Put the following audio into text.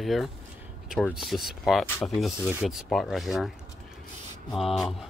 Here towards this spot. I think this is a good spot right here.